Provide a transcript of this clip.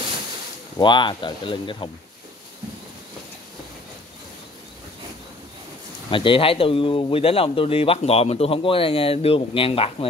Wow, trời, cái lưng cái thùng. Mà chị thấy tôi uy tín không? Tôi đi bắt bò mà tôi không có đưa 1.000 bạc mà.